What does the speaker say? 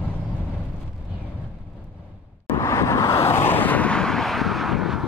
(no speech)